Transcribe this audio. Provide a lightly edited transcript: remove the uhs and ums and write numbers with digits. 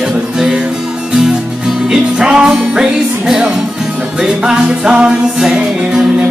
Ever there. We get drunk and raise some hell, and I play my guitar in the sand.